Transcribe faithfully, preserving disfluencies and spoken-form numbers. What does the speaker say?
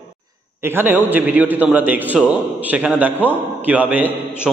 এখানেও যে ভিডিওটি তোমরা দেখছো, সেখানে দেখো কিভাবে।